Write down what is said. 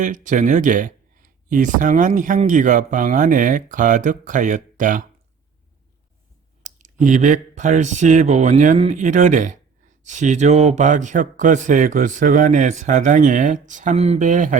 저녁에 이상한 향기가 방 안에 가득하였다. 285년 1월에 시조 박혁거세 거서간의 사당에 참배하였다.